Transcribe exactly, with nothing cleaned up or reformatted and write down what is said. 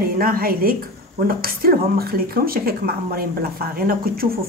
هاي ليك، ونقصت لهم، ما خليتلهمش هكاك معمرين ب la farine. كنت تشوفوا.